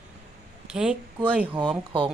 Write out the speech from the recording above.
เค้กกล้วยหอมของ